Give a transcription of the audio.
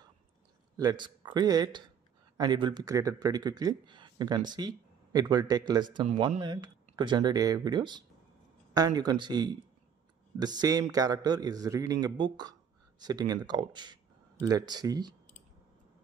Let's create, and it will be created pretty quickly. You can see it will take less than 1 minute to generate AI videos. And you can see the same character is reading a book sitting in the couch. Let's see.